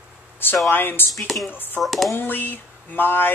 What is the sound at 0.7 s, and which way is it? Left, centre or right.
Speech, left.